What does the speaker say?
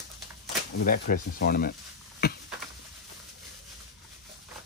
Look at that Christmas ornament.